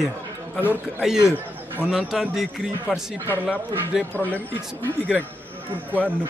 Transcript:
Alors qu'ailleurs, on entend des cris par-ci, par-là pour des problèmes X ou Y. Pourquoi ne